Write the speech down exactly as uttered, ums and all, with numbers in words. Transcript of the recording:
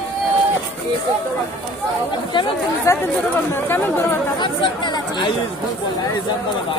بكام البلوزات البروبه؟ بكام البروبه؟ خمسة وتلاتين. عايز ولا عايز.